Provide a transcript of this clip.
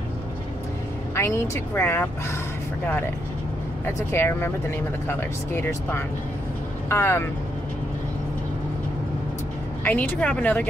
I need to grab, I forgot it. That's okay, I remember the name of the color, Skater's Pond. I need to grab another